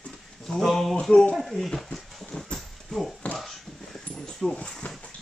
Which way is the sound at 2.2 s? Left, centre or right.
Centre.